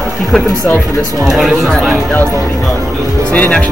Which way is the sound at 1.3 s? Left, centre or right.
Centre.